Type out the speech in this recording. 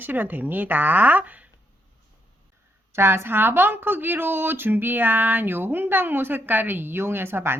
하시면 됩니다. 자, 4번 크기로 준비한 요 홍당무 색깔을 이용해서